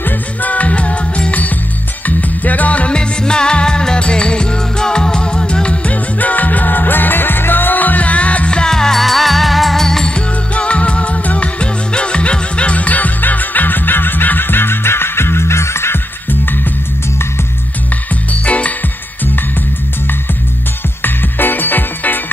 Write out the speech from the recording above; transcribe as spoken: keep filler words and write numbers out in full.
You're gonna miss my loving. When it's cold outside.